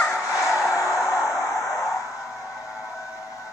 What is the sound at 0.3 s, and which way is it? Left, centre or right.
Music, left.